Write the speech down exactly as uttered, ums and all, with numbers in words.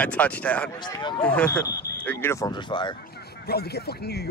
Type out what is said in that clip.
Touchdown. Their uniforms are fire. Bro, they get fucking New York.